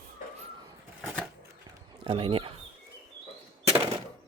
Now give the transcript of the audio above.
อะไรเนี่ย